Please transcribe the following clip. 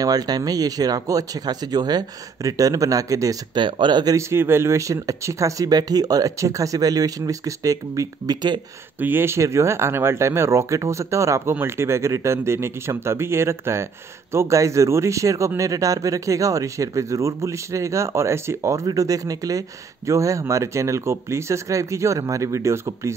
वाले टाइम में ये शेयर आपको अच्छे खासे जो है रिटर्न बना के दे सकता है। और अगर इसकी वैल्यूएशन अच्छी खासी बैठी और अच्छे खासी वैल्यूएशन भी इसकी स्टेक बिके तो ये शेयर जो है आने वाले टाइम में रॉकेट हो सकता है और आपको मल्टीबैगर रिटर्न देने की क्षमता भी ये रखता है। तो गाइस ज़रूर इस शेयर को अपने रडार पे रखिएगा और इस शेयर पे ज़रूर बुलिश रहेगा। और ऐसी और वीडियो देखने के लिए जो है हमारे चैनल को प्लीज़ सब्सक्राइब कीजिए और हमारे वीडियोज़ को प्लीज़।